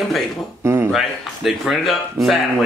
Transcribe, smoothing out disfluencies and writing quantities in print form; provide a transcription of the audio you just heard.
Paper, right? They print it up sideways.